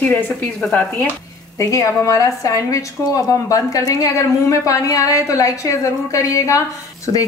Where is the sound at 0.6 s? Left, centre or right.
Centre.